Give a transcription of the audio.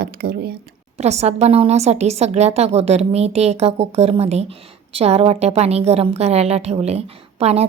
करूयात. प्रसाद बनवण्यासाठी सगळ्यात अगोदर मी इथे एका कुकरमध्ये 4 वाट्या पाणी गरम करायला ठेवले. पाण्यात.